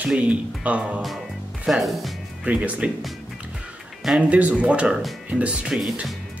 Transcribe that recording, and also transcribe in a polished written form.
Actually fell previously, and there's water in the street.